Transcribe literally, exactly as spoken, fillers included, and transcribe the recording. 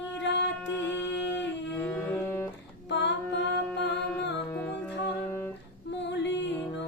রাতি, পা পা পা মা কোমল ধা মলিন।